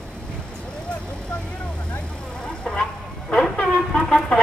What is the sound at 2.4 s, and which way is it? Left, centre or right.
Vehicle, centre.